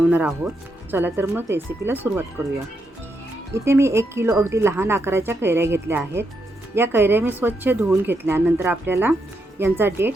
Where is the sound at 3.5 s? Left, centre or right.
Centre.